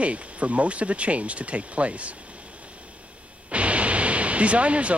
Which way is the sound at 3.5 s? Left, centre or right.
Right.